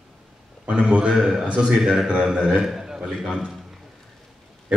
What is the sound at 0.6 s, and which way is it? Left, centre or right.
Speech, right.